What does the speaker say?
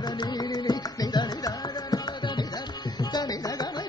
ని ని ని ని the ని the the the ని the the ని the గ మ.